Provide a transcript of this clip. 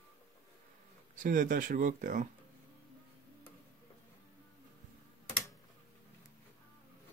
Seems like that should work though.